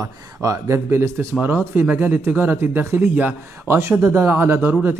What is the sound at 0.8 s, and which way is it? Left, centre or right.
A man's voice, right.